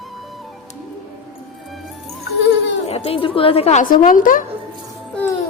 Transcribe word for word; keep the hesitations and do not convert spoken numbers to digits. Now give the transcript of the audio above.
এত ইঁদুর কোথা থেকে আসে বলতো?